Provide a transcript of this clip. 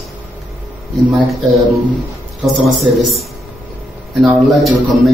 in my customer service, and I would like to recommend.